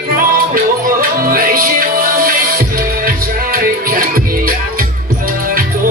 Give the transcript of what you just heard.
ไม่ใช่ว่าไม่เปิดใจแค่ไม่อยากจะเปิดตัว